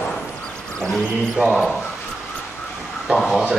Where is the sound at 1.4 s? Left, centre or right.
Centre.